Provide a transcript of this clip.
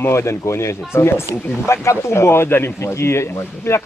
Moja nikuonyeshe. Dakika tu moja nimfikie. Miaka.